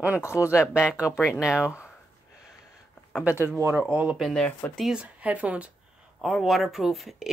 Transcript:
I'm going to close that back up right now. I bet there's water all up in there. But these headphones are waterproof.